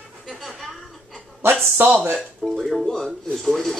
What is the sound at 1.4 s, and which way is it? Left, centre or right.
Speech, right.